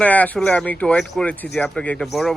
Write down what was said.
আসলে আমি একটু ওয়েট করেছি যে আপনাকে একটা বড়।